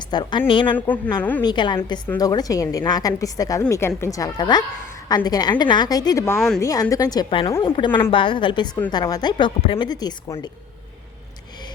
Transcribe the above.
అని నేను అనుకుంటున్నాను. మీకు ఎలా అనిపిస్తుందో కూడా చేయండి. నాకు అనిపిస్తే కాదు, మీకు అనిపించాలి కదా. అందుకని అంటే నాకైతే ఇది బాగుంది, అందుకని చెప్పాను. ఇప్పుడు మనం బాగా కలిపేసుకున్న తర్వాత ఇప్పుడు ఒక ప్రమిద తీసుకోండి.